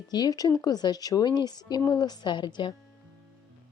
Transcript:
Дівчинку за чуйність і милосердя.